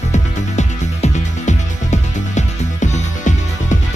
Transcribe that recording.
(no speech)